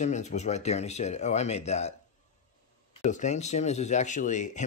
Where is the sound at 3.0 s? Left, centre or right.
Left.